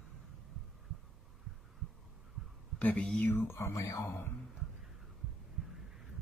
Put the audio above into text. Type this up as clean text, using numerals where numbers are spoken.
Baby, you are my home.